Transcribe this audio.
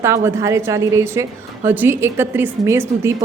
વધારે ચાલી રહી છે. હજી 31 મે સુધી.